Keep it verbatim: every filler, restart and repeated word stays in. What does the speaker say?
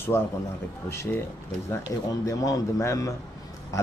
Soir qu'on a reproché au président et on demande même.